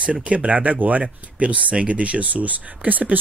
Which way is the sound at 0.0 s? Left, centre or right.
Right.